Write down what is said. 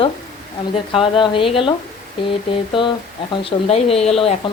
আমাদের খাওয়া দাওয়া হয়ে গেল, খেয়ে টেয়ে তো এখন সন্ধ্যাই হয়ে গেল। এখন।